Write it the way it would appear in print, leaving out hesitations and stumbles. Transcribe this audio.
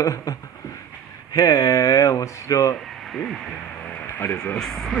へえ、面白い。ありがとうございます。